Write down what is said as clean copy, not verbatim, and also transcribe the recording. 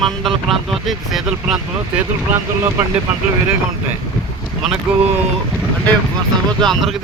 మండల ప్రాంతం అయితే ఇది శీతల ప్రాంతం. శీతల ప్రాంతంలో పండే పంటలు వేరేగా ఉంటాయి మనకు. అంటే ఫర్ సపోజ్ అందరికీ.